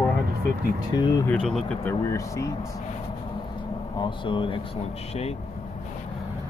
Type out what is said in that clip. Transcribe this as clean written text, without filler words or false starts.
452. Here's a look at the rear seats. Also in excellent shape.